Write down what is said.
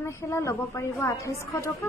মেখেলা ল'ব পাৰিব 2800 টকা।